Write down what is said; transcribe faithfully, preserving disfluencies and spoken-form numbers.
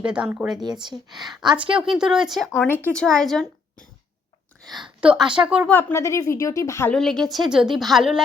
নিবেদন করে দিয়েছি। আজকেও কিন্তু রয়েছে অনেক কিছু আয়োজন। তো আশা করব আপনাদের এই ভিডিওটি ভালো লেগেছে। যদি ভালো লাগে।